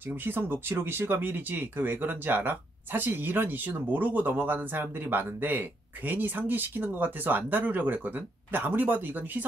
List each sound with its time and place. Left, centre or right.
0.1 s speech: right